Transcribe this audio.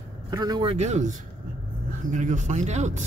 I don't know where it goes. I'm gonna go find out.